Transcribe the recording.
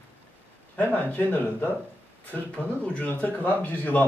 Hemen kenarında tırpanın ucuna takılan bir yılan.